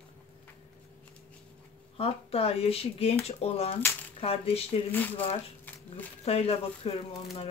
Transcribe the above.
Hatta yaşı genç olan kardeşlerimiz var. Gıptayla bakıyorum onlara.